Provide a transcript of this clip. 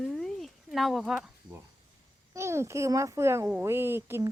เน่าบ่เพาะ บ่ นี่คือมะเฟืองโอ้ยกิน